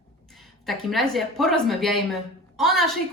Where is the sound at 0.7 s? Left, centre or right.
Centre.